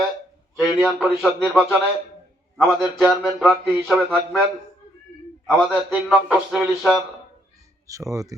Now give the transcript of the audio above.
সেই ইউনিয়ন পরিষদ নির্বাচনে আমাদের চেয়ারম্যান প্রার্থী হিসেবে থাকবেন আমাদের 3 নং পশ্চিম ইলিশার সভাপতি।